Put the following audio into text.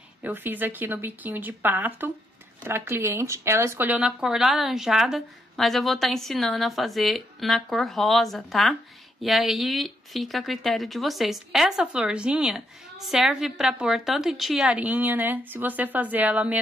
Eu fiz aqui no biquinho de pato pra cliente. Ela escolheu na cor laranjada, mas eu vou estar ensinando a fazer na cor rosa, tá? E aí fica a critério de vocês. Essa florzinha serve pra pôr tanto em tiarinha, né? Se você fazer ela